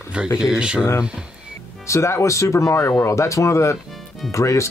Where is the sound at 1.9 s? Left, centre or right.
Left.